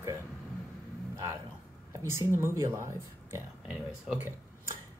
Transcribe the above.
And I don't know. Have you seen the movie Alive? Yeah, anyways, okay.